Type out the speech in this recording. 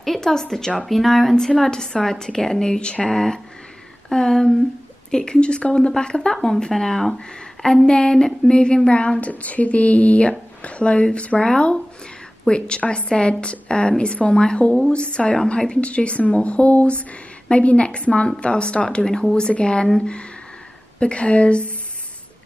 It does the job, you know, until I decide to get a new chair. It can just go on the back of that one for now. And then moving round to the clothes rail, which I said is for my hauls. So I'm hoping to do some more hauls. Maybe next month I'll start doing hauls again, because